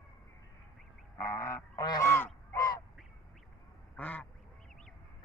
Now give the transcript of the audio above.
(no speech)